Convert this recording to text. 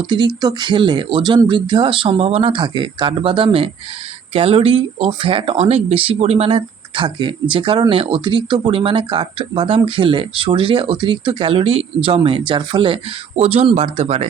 অতিরিক্ত খেলে ওজন বৃদ্ধি হওয়ার সম্ভাবনা থাকে। কাঠবাদামে ক্যালোরি ও ফ্যাট অনেক বেশি পরিমাণে থাকে, যে কারণে অতিরিক্ত পরিমাণে কাঠবাদাম খেলে শরীরে অতিরিক্ত ক্যালোরি জমে, যার ফলে ওজন বাড়তে পারে।